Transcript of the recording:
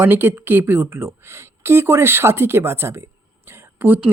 অনিকেত কেঁপে উঠল। কি করে সাথীকে বাঁচাবে?